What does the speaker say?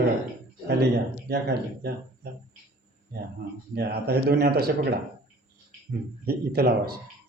खाली घ्या, घ्या खाली घ्या, घ्या घ्या. हां, घ्या. आता हे दोन्ही हात असे पकडा. हे इथं लावा असे.